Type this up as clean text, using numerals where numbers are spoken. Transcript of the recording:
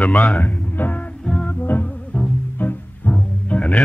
Mine. And